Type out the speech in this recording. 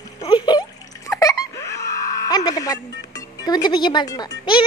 And the button.